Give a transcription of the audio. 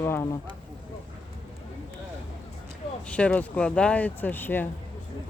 Дивану. Ще розкладається, ще.